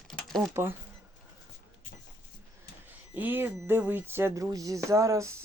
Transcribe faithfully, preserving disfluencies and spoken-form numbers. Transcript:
Опа. І дивіться, друзі, зараз.